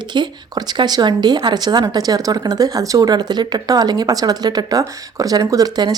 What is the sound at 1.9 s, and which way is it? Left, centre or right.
Speech, right.